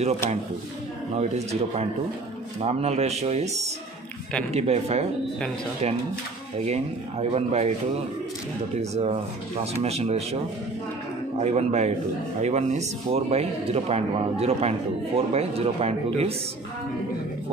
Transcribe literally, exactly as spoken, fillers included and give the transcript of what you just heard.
Zero point two. Now it is zero point two. Nominal ratio is ten. fifty by five. ten, sir. ten. Again I one by I two, that is uh, transformation ratio. I one by I two. I one is four by zero point one, zero point two. four by zero point two gives.